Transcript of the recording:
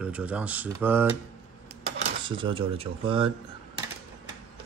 99张10分，499的9分。